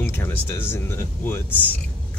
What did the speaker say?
Canisters in the woods.